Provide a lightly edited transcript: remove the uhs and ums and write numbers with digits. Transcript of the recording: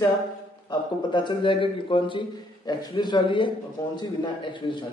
आपको पता चल जाएगा कि कौन सी एक्सपीरियंस वाली है और कौन सी बिना एक्सपीरियंस वाली।